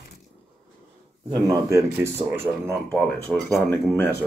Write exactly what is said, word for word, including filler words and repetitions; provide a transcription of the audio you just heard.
Miten noin pieni kissa voi syödä noin paljon? Se olisi vähän niin kuin mies.